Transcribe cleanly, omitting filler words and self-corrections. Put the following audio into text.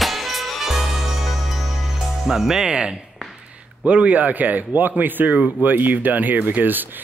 My man, what do we, okay, walk me through what you've done here, because